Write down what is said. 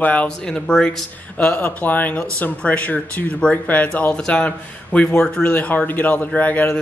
Valves in the brakes, applying some pressure to the brake pads all the time. We've worked really hard to get all the drag out of this.